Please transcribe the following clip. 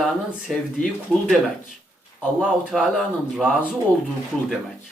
Teala'nın sevdiği kul demek. Allahu Teala'nın razı olduğu kul demek.